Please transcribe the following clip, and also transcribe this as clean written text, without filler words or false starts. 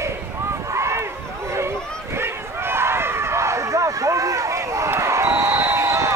Good job, Kobe.